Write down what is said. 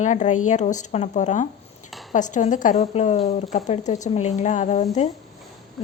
நல்லா ட்ரையாக ரோஸ்ட் பண்ண போகிறோம். ஃபஸ்ட்டு வந்து கருவேப்பிலை ஒரு கப் எடுத்து வச்சோம் இல்லைங்களா, அதை வந்து.